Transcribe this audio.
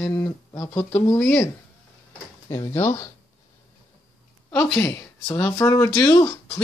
And I'll put the movie in. There we go. Okay, so without further ado,